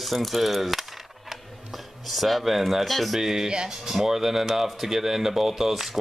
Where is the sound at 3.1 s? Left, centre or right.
Centre.